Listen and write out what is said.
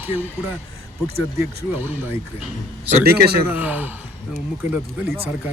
ಕೂಡ ಪಕ್ಷದ ಅಧ್ಯಕ್ಷರು, ಅವರು ನಾಯಕರೇ. ಸಿದ್ದರಾಮಯ್ಯವರ ಮುಖಂಡತ್ವದಲ್ಲಿ ಸರ್ಕಾರ.